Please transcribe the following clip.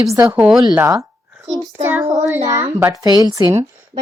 Keeps the whole law. Keeps the whole law. But fails in.